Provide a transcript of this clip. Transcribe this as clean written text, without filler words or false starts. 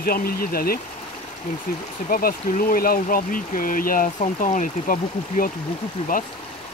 Plusieurs milliers d'années. Donc c'est pas parce que l'eau est là aujourd'hui qu'il y a 100 ans elle n'était pas beaucoup plus haute ou beaucoup plus basse.